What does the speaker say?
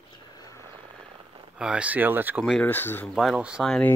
Alright, see electrical meter. This is vinyl siding.